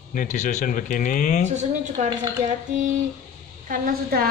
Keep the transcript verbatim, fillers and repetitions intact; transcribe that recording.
Ini disusun begini. Susunnya juga harus hati-hati karena sudah.